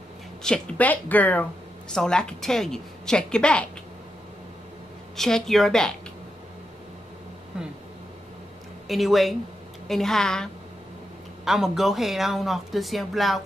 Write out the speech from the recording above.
Check your back, girl. That's all I can tell you. Check your back. Check your back. Anyway, anyhow, I'm going to go ahead on off this here vlog.